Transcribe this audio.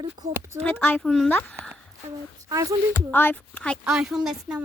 Koptu. Evet, iPhone'un da. Evet. iPhone değil ki bu. iPhone'da eskiden.